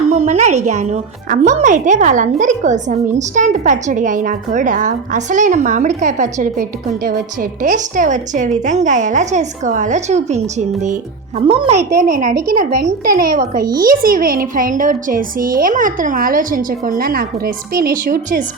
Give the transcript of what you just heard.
అమ్మమ్మని అడిగాను. అమ్మమ్మ అయితే వాళ్ళందరి కోసం ఇన్స్టాంట్ పచ్చడి అయినా కూడా అసలైన మామిడికాయ పచ్చడి పెట్టుకుంటే వచ్చే టేస్టే వచ్చే విధంగా ఎలా చేసుకోవాలో చూపించింది. అమ్మమ్మ అయితే నేను అడిగిన వెంటనే ఒక ఈజీ వేని ఫైండ్ అవుట్ చేసి ఏమాత్రం ఆలోచించకుండా నాకు రెసిపీని షూట్ చేసి.